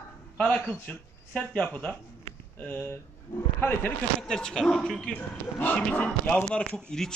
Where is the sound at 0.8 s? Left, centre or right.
Left.